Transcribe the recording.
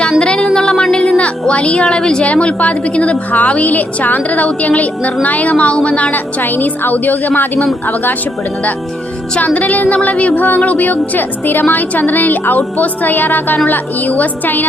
ചന്ദ്രനിൽ നിന്നുള്ള മണ്ണിൽ നിന്ന് വലിയ അളവിൽ ജലം ഉൽപ്പാദിപ്പിക്കുന്നത് ഭാവിയിലെ ചാന്ദ്രദൗത്യങ്ങളിൽ നിർണായകമാകുമെന്നാണ് ചൈനീസ് ഔദ്യോഗിക മാധ്യമം അവകാശപ്പെടുന്നത്. ചന്ദ്രനിൽ നിന്നുള്ള വിഭവങ്ങൾ ഉപയോഗിച്ച് സ്ഥിരമായി ചന്ദ്രനിൽ ഔട്ട്പോസ്റ്റ് തയ്യാറാക്കാനുള്ള US China.